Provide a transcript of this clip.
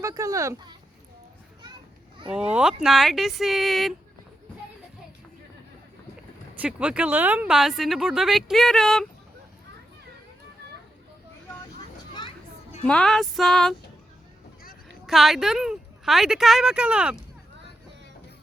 Bakalım. Hop, neredesin? Çık bakalım. Ben seni burada bekliyorum. Masal. Kaydın. Haydi kay bakalım.